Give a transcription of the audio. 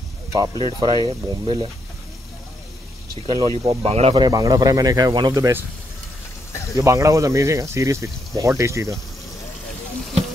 पापलेट फ्राई है, बोम्बिल है, chicken lollipop, bangda fry. Bangda fry मैंने खाया, one of the best. ये बांगड़ा वाज अमेजिंग है, सीरियसली बहुत टेस्टी था।